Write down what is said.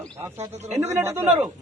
ఎందుకు నెట్టుతున్నారు?